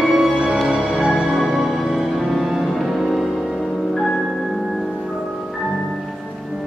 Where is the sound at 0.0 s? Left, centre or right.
Centre.